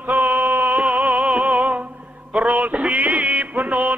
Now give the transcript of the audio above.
Προσύπνον.